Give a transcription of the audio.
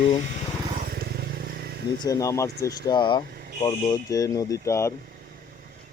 নিচে নামার চেষ্টা করব যে নদীটার।